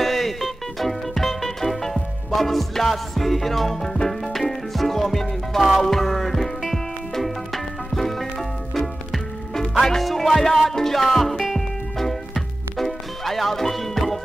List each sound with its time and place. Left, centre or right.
0.0 s music: centre